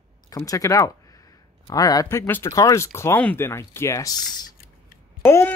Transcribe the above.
Come check it out. Alright, I picked Mr. Car's clone then, I guess. Oh.